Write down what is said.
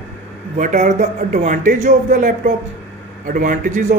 What are the advantage of the laptop? Advantages.